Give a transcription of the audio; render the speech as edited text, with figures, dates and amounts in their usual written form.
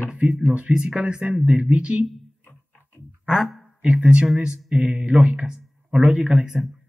Los physical extent del BG a extensiones lógicas o logical extent.